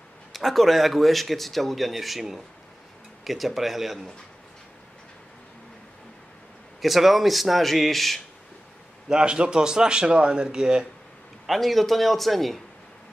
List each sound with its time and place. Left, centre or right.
0.3 s speech: centre
6.8 s speech: centre
9.1 s a man's voice: centre
11.4 s speech: centre